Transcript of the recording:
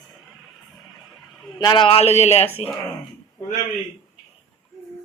দাঁড়াও, আলো জ্বেলে আসি। যাবি?